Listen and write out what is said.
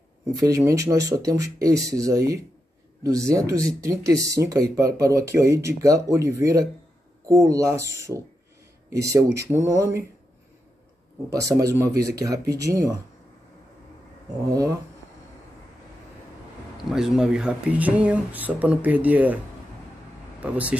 Infelizmente nós só temos esses aí, 235 aí, parou aqui, ó, Edgar Oliveira Colasso. Esse é o último nome. Vou passar mais uma vez aqui rapidinho, ó. Ó. Mais uma vez rapidinho, só para não perder, para vocês.